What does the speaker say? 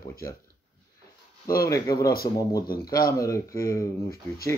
Pe ceartă. Dom'le, că vreau să mă mut în cameră, că nu știu ce.